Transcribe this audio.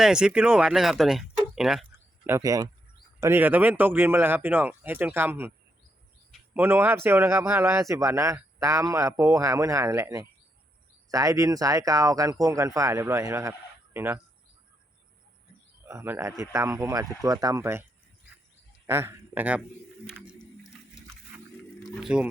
ได้10 กิโลวัตต์เลยครับตัวนี้นี่นะเดี๋ยวแผง ตอนนี้ก็ตะเวนตกดินมาแล้วครับพี่น้องให้จนค่ำ mono half cell นะครับ550วัตต์นะ ตามโปร55,000นั่นแหละนี่ สายดินสายกาวกันโค้งกันฝ้าเรียบร้อยเห็นไหมครับนี่เนาะ มันอาจจะต่ำผมอาจจะตัวต่ำไป อ่ะนะครับ ซูม